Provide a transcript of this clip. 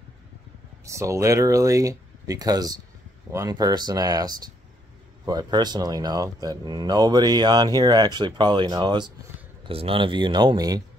So literally, because one person asked, who I personally know, that nobody on here actually probably knows, because none of you know me.